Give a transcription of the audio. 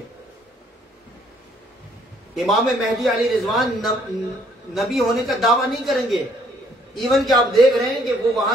इमाम मेहदी अली रिजवान नबी होने का दावा नहीं करेंगे। इवन कि आप देख रहे हैं कि वो वहां।